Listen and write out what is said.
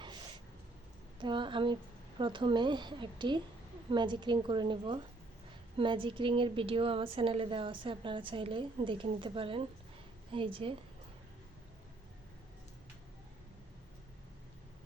তো আমি প্রথমে একটি ম্যাজিক রিং করে নেব। ম্যাজিক রিংয়ের ভিডিও আমার চ্যানেলে দেওয়া আছে, আপনারা চাইলে দেখে নিতে পারেন। এই যে।